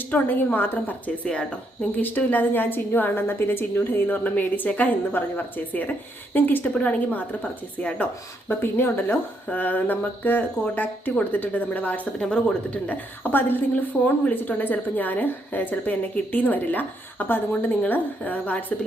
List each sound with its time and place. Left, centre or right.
0.0 s a woman's voice: left
6.3 s a woman's voice: left
13.2 s a woman's voice: left